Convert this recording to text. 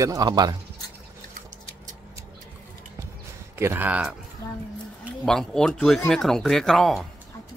ហ្នឹងអស់បាត់គេថាបងប្អូនជួយគ្នាក្នុងគ្រាក្រ។